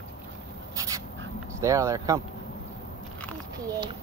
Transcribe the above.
Stay out of there. Come. He's peeing.